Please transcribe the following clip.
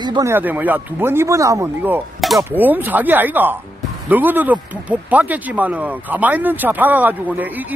입원해야 되면, 야, 두 번 입원하면 이거, 야, 보험 사기 아이가? 너희들도 봤겠지만은 가만히 있는 차 박아가지고 내.